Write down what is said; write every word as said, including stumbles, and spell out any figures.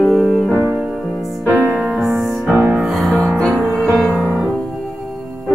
Yes.